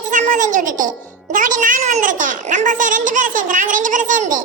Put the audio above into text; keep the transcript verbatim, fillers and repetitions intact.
சம்பவம் செஞ்சு விட்டுட்டு. இந்த வாட்டி நானும் வந்திருக்கேன். நம்ம சே- ரெண்டு பேரும் சேர்ந்து, நாங்க ரெண்டு பேரும் சேர்ந்து.